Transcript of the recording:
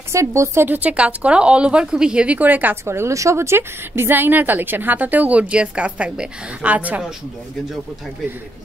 Side both side হচ্ছে কাজ করা, অল ওভার খুবই হেভি করে কাজ করা। এগুলো সব হচ্ছে ডিজাইনার কালেকশন, হাতাতেও গর্জিয়াস কাজ থাকবে। আচ্ছা, সুন্দর অর্গানজার উপর থাকবে, এই যে দেখুন।